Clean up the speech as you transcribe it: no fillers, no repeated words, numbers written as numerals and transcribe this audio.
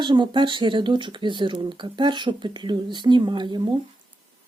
В'яжемо перший рядочок візерунка. Першу петлю знімаємо.